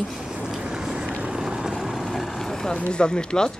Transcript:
Latarnie z dawnych lat.